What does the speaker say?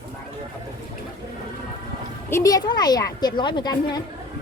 อินเดียเท่าไหร่อ่ะ700เหมือนกันใช่ไหม?